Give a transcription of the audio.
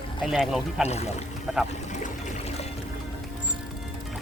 ให้แรงลงที่คันอย่างเดียวนะครับ